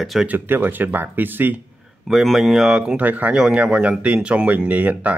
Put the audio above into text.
Chơi trực tiếp ở trên bản PC. Về mình cũng thấy khá nhiều anh em có nhắn tin cho mình thì hiện tại.